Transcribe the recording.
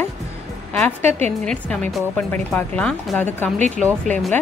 After 10 minutes நம்ம இப்போ open பண்ணி பார்க்கலாம். அதாவது கம்ப்ளீட் லோ ஃப்ளேமில்.